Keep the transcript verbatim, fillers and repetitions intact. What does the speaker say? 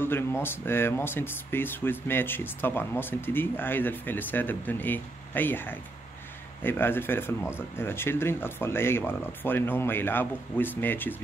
Children must, uh, mustn't space with matches. طبعا mustn't دي عايزة الفعل سادة بدون إيه؟ أي حاجة، يبقى عايز الفعل في المصدر. يبقى children الأطفال، لا يجب على الأطفال إن هم يلعبوا with matches.